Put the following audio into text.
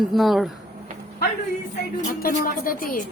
ನೋಡು. ಅಕ್ಕ ನೋಡಕತೈತಿ.